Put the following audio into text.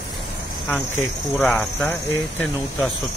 Anche curata e tenuta sotto.